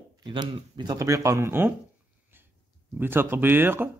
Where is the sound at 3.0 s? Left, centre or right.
Right.